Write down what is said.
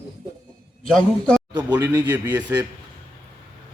जागरूकता। তো বলিনি যে বিএসএফ।